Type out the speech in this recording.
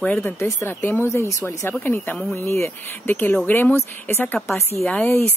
Entonces tratemos de visualizar, porque necesitamos un líder, de que logremos esa capacidad de